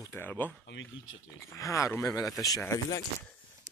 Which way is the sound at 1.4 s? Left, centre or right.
Left.